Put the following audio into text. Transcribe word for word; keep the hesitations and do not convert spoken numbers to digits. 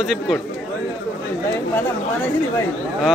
Mujib coat.